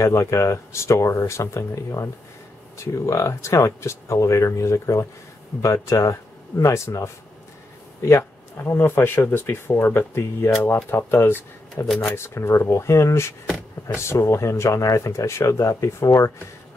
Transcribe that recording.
Had like a store or something that you went to. It's kind of like just elevator music, really, but nice enough. But yeah, I don't know if I showed this before, but the laptop does have a nice convertible hinge, a nice swivel hinge on there. I think I showed that before.